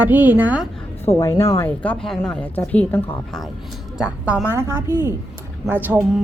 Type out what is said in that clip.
พี่นะ สวยหน่อยก็แพงหน่อยอะจ้ะพี่ต้องขออภัยจ้ะต่อมานะคะพี่มาชม